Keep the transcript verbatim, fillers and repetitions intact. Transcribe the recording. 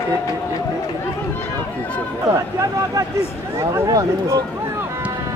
Abo bana bose.